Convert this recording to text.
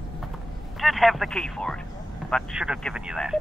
Did have the key for it, but should have given you that.